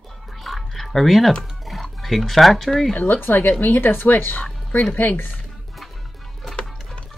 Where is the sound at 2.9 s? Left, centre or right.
Left.